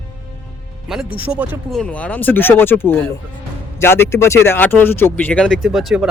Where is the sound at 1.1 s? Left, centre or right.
Centre.